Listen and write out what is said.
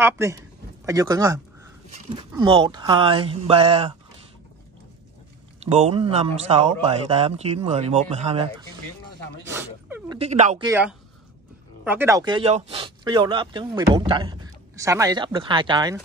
Ấp đi. Bao nhiêu cứng rồi? 1, 2, 3, 4, 5, 6, 7, 8, 9, 10, 11, 12, 13. Cái đầu kia à? Rồi cái đầu kia vô. Nó vô nó ấp trứng 14 trái. Sáng nay sẽ ấp được 2 trái nữa.